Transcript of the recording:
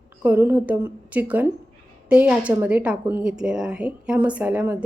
करून होतं चिकन, ते याच्यामध्ये टाकून घेतलेलं आहे ह्या मसाल्यामध्ये.